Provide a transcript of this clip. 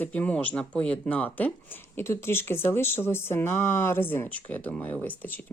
Можна поєднати. І тут трішки залишилося на резиночку, я думаю, вистачить.